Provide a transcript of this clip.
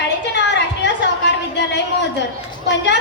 शाळेचे नाव राष्ट्रीय सहकार विद्यालय मोहजर. पंजाब.